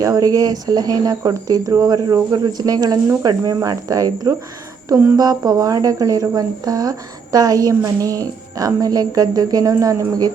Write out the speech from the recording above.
ಅವರಿಗೆ ಸಲಹೆನ ಕೊಡ್ತಿದ್ರು. ಅವರ ರೋಗ ರುಜಿನಗಳನ್ನು ಕಡಿಮೆ ಮಾಡ್ತಾಯಿದ್ರು. ತುಂಬ ಪವಾಡಗಳಿರುವಂತಹ ತಾಯಿಯ ಮನೆ. ಆಮೇಲೆ ಗದ್ದುಗೆನೂ ನಾನು ನಿಮಗೆ.